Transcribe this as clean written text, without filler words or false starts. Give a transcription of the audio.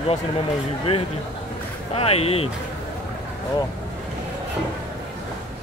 Gosta do mamãozinho verde? Tá aí. Ó.